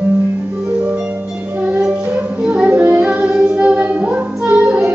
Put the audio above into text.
Can I keep you in my arms though I walked away?